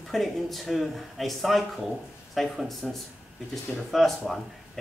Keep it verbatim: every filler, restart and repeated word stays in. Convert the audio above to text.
Put it into a cycle, say for instance, we just do the first one.